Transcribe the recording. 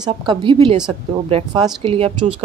आप कभी भी ले सकते हो, ब्रेकफास्ट के लिए आप चूज़ कर।